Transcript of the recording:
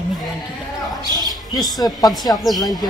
में ज्वाइन किया। किस पद से आपने ज्वाइन किया?